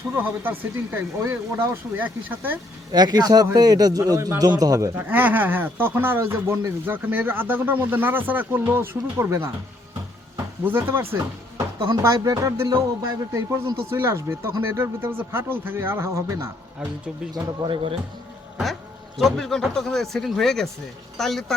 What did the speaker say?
শুরু হবে তার সেটিং টাইম, ওটাও শুরু একই সাথে। একই সাথে এটা জমতে হবে। হ্যাঁ হ্যাঁ হ্যাঁ, তখন আর ওই যে বন্ডিং যখন এর আধা ঘন্টার মধ্যে নাড়াচাড়া করলেও শুরু করবে না, বুঝতে পারছেন? তখন ভাইব্রেটর দিলেও ও ভাইব্রেটর এই পর্যন্ত চলে আসবে, তখন এটার ভিতরে যে ফাটল থাকে আর হবে না। আর যদি 24 ঘন্টা পরে করে? হ্যাঁ, 24 ঘন্টা তখন সেটিং হয়ে গেছে, তাহলে।